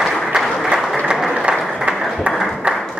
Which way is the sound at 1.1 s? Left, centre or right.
Centre.